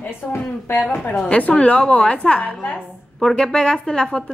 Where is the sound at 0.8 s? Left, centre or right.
Left.